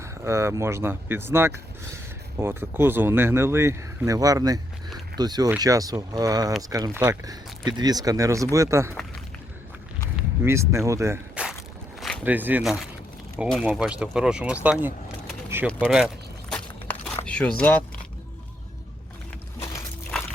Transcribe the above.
Можна під знак. От, кузов не гнилий, не варний. До цього часу, скажімо так, підвіска не розбита, міст не гуде. Резина, гума, бачите, в хорошому стані. Що перед, що зад.